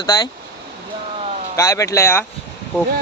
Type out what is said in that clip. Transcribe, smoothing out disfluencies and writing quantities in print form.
काय काय भेटलं या?